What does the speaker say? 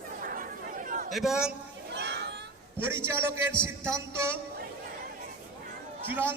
এবং পরিচালকের সিদ্ধান্ত চূড়ান্ত।